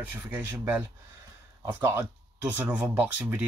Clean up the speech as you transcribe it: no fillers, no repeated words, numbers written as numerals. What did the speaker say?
Notification bell. I've got a dozen of unboxing videos.